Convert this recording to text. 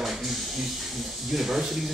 Like these universities.